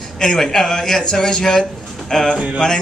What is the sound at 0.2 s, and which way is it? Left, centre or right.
A man's voice, centre.